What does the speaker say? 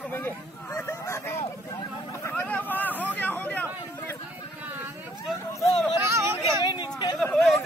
अरे वाह, हो गया, हो गया।